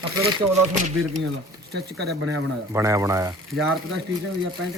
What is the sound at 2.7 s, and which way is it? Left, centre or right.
Speech, centre.